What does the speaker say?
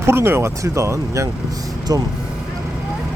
포르노 영화 틀던 그냥 좀.